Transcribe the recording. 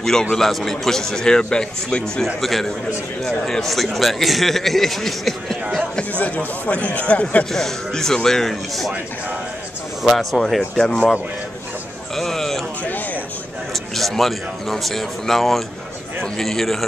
We don't realize when he pushes his hair back, slicks it. Look at it. Hair slicked back. He's such a funny guy. He's hilarious. Last one here, Devyn Marble. Just money, you know what I'm saying? From now on, from here you hear to her.